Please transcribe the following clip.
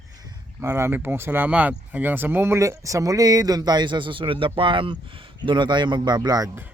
Marami pong salamat. Hanggang sa muli, doon tayo sa susunod na farm. Doon na tayo magbablog.